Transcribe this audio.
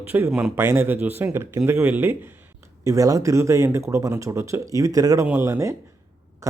ఇది మనం పైన అయితే చూస్తాం. ఇక్కడ కిందకి వెళ్ళి ఇవి ఎలా తిరుగుతాయి అంటే కూడా మనం చూడవచ్చు. ఇవి తిరగడం వల్లనే.